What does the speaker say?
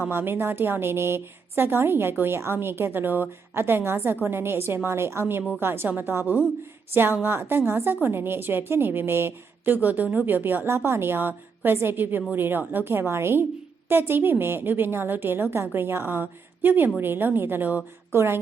မှာမင်းသားတယောက်အနေနဲ့ဇာတ်ကားတွေရိုက်ကိုရဲ့အောင်မြင်ခဲ့သလိုအသက်57နှစ်အရွယ်မှာလည်းအောင်မြင်မှုကလျော့မသွားဘူး။ရန်အောင်ကအသက်57နှစ်အရွယ်ဖြစ်နေပေမဲ့သူ့ကိုယ်သူနှုတ်ပြပြီးတော့လှပနေအောင်ခွဲစိတ်ပြုပြင်မှုတွေတော့လုပ်ခဲ့ပါတယ်။တက်ကြီးပေမဲ့လူပညာလုပ်တွေလုပ်ကန်ခွင့်ရအောင်ပြုပြင်မှုတွေလုပ်နေသလိုကိုယ်တိုင်